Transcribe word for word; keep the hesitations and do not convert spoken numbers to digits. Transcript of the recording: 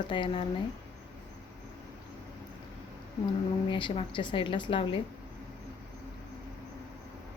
येणार नाही, म्हणून मग मी असे मागच्या साईडलाच लावले.